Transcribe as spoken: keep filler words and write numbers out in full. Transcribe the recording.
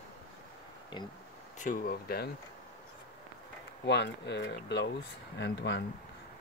In two of them. One uh, blows and one.